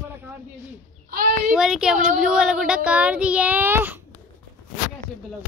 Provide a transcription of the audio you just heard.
वो देखिए हमने ब्लू वाला गुड्डा काट दिया है।